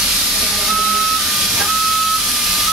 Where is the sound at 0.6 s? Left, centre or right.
Centre.